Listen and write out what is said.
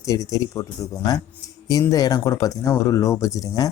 தேடி தேடி போட்டுட்ருக்கோங்க. இந்த இடம் கூட பார்த்திங்கன்னா ஒரு லோ பட்ஜெட்டுங்க.